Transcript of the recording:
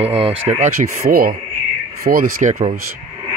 Actually, four. Four of the scarecrows.